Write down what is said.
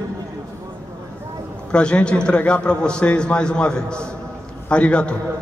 Para a gente entregar para vocês mais uma vez. Arigato.